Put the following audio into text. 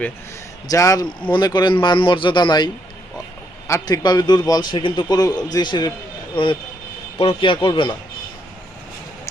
যার মনে করেন মান মর্যাদা নাই, আর্থিকভাবে দুর্বল, সে কিন্তু কোনো জিনিসের পরকীয়া করবে না।